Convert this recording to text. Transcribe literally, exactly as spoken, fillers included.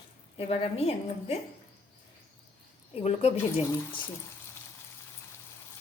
এবার আমি এর মধ্যে এগুলোকে ভেজে নিচ্ছি।